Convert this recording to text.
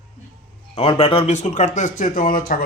আমার batter biscuit কাটতে এসছে তোমাদের ছাগল।